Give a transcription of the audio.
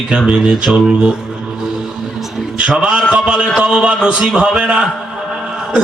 মেনে চলবো। সবার কপালে তওবা নসিব হবে না।